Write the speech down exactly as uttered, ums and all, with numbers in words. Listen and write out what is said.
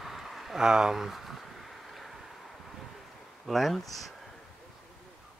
Um, lens.